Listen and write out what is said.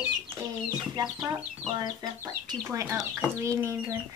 This is Fluffbutt or Fluffbutt 2.0 because we named one.